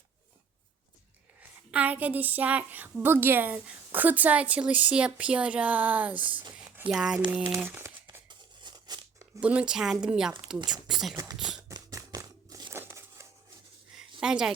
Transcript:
Arkadaşlar, bugün kutu açılışı yapıyoruz. Yani bunu kendim yaptım. Çok güzel oldu. Bence.